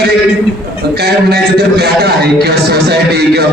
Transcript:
काय म्हणायचं तर पॅटा आहे किंवा सोसायटी किंवा.